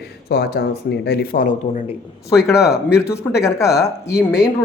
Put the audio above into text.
So ఆ ఛానల్స్ని daily follow అవుతూ ఉండండి. సో ఇక్కడ మీరు చూసుకుంటే కనుక ఈ మెయిన్ రోడ్.